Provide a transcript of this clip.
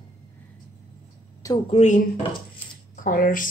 Two green colors.